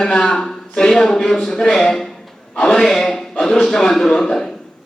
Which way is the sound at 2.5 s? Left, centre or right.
Centre.